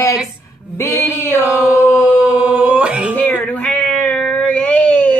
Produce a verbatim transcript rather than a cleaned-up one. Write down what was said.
Next video. New hair, new hair, yay!